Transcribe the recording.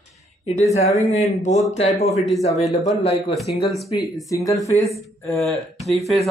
It is having in both type of it is available, like a single speed, single phase, three phase.